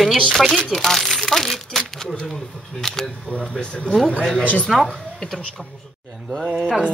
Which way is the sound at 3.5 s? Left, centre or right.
Centre.